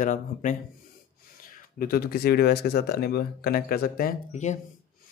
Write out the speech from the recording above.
आप अपने ब्लूटूथ किसी भी डिवाइस के साथ अनेबल कनेक्ट कर सकते हैं, ठीक है।